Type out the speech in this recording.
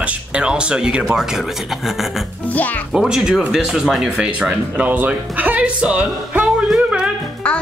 And also, you get a barcode with it. Yeah. What would you do if this was my new face, Ryden? And I was like, hey, son, how are you, man?